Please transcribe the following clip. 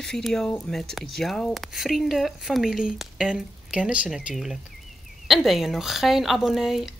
Video met jouw vrienden, familie en kennissen natuurlijk. En ben je nog geen abonnee?